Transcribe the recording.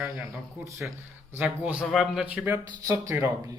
No kurczę, zagłosowałem na ciebie, a to co ty robisz?